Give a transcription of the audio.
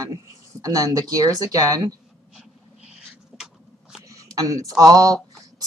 And then the gears again. And it's all